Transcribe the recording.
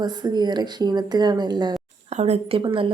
Bus കയറിയ ക്ഷീണത്തിലാണ് എല്ലാവരും. അവിടെ എത്തിയപ്പോൾ നല്ല.